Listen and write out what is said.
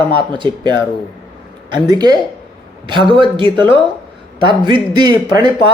పరమాత్మ చెప్పారు. అందుకే భగవద్గీతలో తద్విద్ధి.